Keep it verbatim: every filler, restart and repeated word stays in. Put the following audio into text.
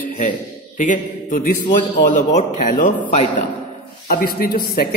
है, ठीक है। तो this was all about Thallophyta. अब इसमें जो सेकंड।